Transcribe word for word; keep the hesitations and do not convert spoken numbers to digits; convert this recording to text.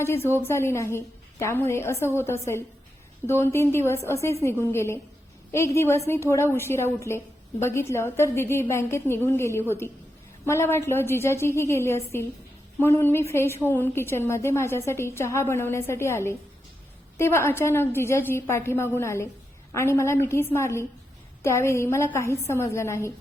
माझी झोप झाली नाही, त्यामुळे असं होत असेल. दोन तीन दिवस असेच निघून गेले. एक दिवस मी थोडा उशिरा उठले. बघितलं तर दिदी बँकेत निघून गेली होती. मला वाटलं जिजाजीही गेले असतील, म्हणून मी फ्रेश होऊन किचनमध्ये माझ्यासाठी चहा बनवण्यासाठी आले. तेव्हा अचानक जिजाजी पाठीमागून आले आणि मला मिठीच मारली. त्यावेळी मला काहीच समजलं नाही.